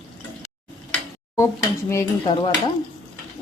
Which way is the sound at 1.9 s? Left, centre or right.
Centre.